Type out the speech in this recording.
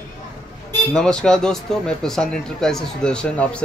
नमस्कार दोस्तों, मैं प्रशांत एंटरप्राइज से सुदर्शन आप।